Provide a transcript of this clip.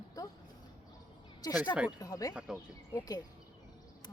তো চেষ্টা Satisfied করতে হবে। থাকা উচিত। ওকে।